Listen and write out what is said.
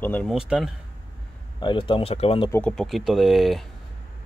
Con el Mustang. Ahí lo estamos acabando poco a poquito de.